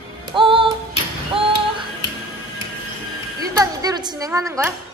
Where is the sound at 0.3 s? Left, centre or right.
Centre.